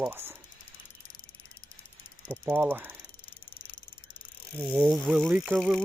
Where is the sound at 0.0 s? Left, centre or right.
Centre.